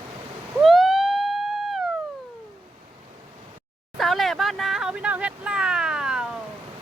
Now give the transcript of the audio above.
สาวแหล่บ้านนาเฮาพี่น้องเฮ็ดลาว